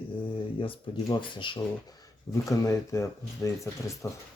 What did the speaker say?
Я сподівався, що виконаєте, здається, 300.